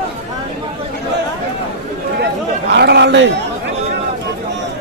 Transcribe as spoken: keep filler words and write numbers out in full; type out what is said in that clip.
আর।